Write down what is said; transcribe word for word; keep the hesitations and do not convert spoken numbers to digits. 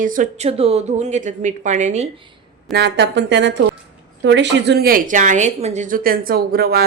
स्वच्छ धु धुवून घेतलेत मीठ पाण्याने ना. आता आपण त्यांना थो थोडे शिजून घ्यायचे आहेत, म्हणजे जो त्यांचा उग्र वास.